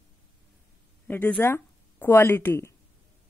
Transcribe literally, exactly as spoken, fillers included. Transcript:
It is a quality.